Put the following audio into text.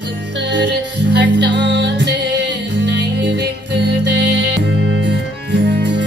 پتر ہٹاں تے نہیں وکدے۔